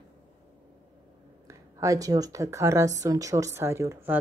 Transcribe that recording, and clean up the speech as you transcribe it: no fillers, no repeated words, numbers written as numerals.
Հաջորդը 40 460։